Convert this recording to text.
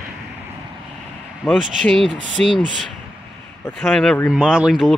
Most chains, it seems, are kind of remodeling to look